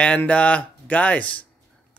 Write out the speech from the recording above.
And guys,